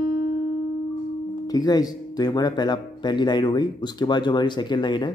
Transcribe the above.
ठीक है गाइस, तो ये हमारा पहली लाइन हो गई। उसके बाद जो हमारी सेकेंड लाइन है।